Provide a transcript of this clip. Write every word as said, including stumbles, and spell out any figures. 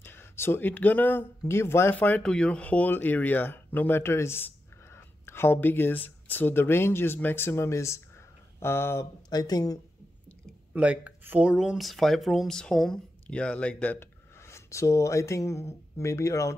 So it gonna give Wi-Fi to your whole area, no matter is how big is. So the range is maximum is, uh, I think like four rooms, five rooms home, yeah, like that. So I think maybe around